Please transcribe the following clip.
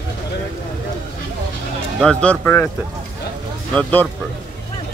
No es Dorper este. No es Dorper.